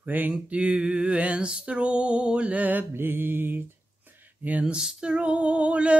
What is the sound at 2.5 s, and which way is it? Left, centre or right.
Mantra, right.